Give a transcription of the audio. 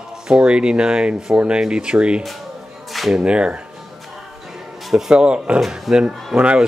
489, 493 in there. The fellow, then when I was